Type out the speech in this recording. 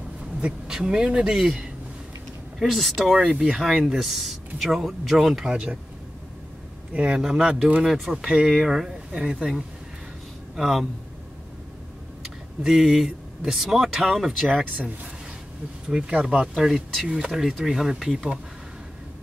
The community, here's a story behind this drone project. And I'm not doing it for pay or anything. The small town of Jackson, we've got about 3,200, 3,300 people.